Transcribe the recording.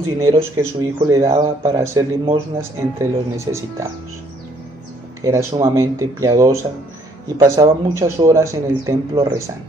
Dineros que su hijo le daba para hacer limosnas entre los necesitados. Era sumamente piadosa y pasaba muchas horas en el templo rezando.